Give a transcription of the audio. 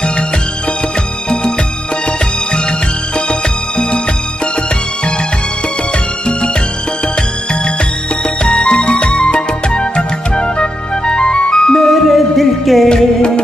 मेरे दिल के।